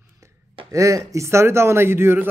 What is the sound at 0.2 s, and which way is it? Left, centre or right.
Speech, right.